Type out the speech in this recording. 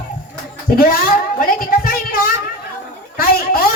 Sige ha, walay tikasahin ha. Kay, oh,